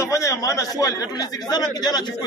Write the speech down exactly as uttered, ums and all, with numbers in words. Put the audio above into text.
Fanya ya maana surely, na tulisikizana kijana achukue.